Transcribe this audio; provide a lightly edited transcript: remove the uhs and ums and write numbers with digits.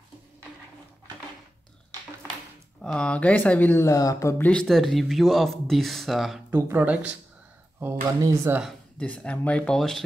Guys, I will publish the review of these two products. One is this Mi.